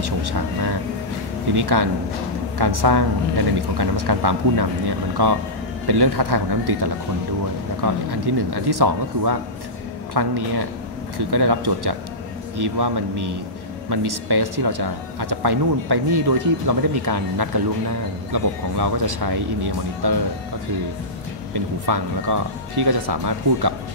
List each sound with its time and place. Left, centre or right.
0.0 s vehicle: right
1.5 s speech: right
21.5 s speech: right